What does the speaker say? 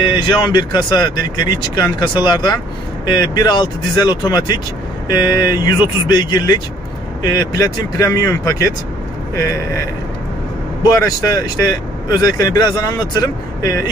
J11 kasa dedikleri ilk çıkan kasalardan 1.6 dizel otomatik, 130 beygirlik Platin Premium paket. Bu araçta işte özelliklerini birazdan anlatırım.